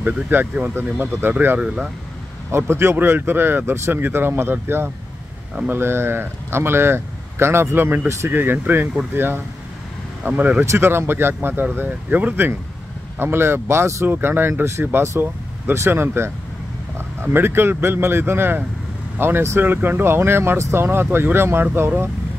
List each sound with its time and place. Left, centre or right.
0.0 s speech: right
2.5 s speech: right
10.6 s speech: right
13.2 s speech: right
14.0 s speech: right